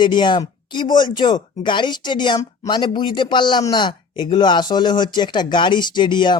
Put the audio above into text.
Stadium. কি বলছো, গাড়ি স্টেডিয়াম মানে বুঝতে পারলাম না। এগুলো আসলে হচ্ছে একটা গাড়ি স্টেডিয়াম।